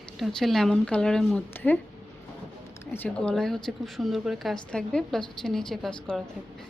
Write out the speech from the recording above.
এটা হচ্ছে লেমন কালারের মধ্যে, এই যে গলায় হচ্ছে খুব সুন্দর করে কাজ থাকবে, প্লাস হচ্ছে নিচে কাজ করা থাকবে।